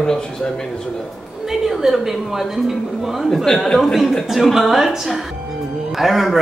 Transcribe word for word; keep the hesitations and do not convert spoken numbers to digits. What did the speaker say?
Don't know if she's high maintenance or not. Maybe a little bit more than he would want, but I don't think too much. I remember.